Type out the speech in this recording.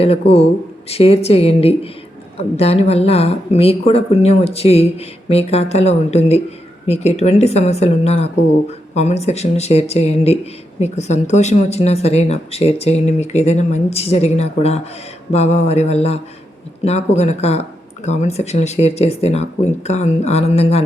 బిడ్డలకు షేర్ చేయండి. దానివల్ల మీకు కూడా పుణ్యం వచ్చి మీ ఖాతాలో ఉంటుంది. మీకు ఎటువంటి సమస్యలు ఉన్నా నాకు కామెంట్ సెక్షన్లో షేర్ చేయండి. మీకు సంతోషం వచ్చినా సరే నాకు షేర్ చేయండి. మీకు ఏదైనా మంచి జరిగినా కూడా బాబావారి వల్ల నాకు గనక కామెంట్ సెక్షన్లో షేర్ చేస్తే నాకు ఇంకా ఆనందంగా.